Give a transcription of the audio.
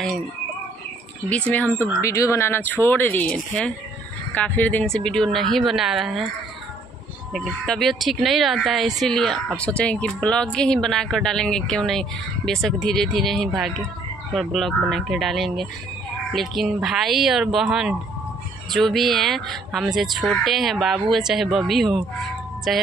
बीच में हम तो वीडियो बनाना छोड़ दिए थे, काफ़ी दिन से वीडियो नहीं बना रहे हैं, लेकिन तबीयत ठीक नहीं रहता है, इसीलिए अब सोचे हैं कि ब्लॉग ही बना कर डालेंगे, क्यों नहीं, बेशक धीरे धीरे ही भागे और ब्लॉग बना के डालेंगे। लेकिन भाई और बहन जो भी हैं हमसे छोटे हैं, बाबू है चाहे बबी हो चाहे।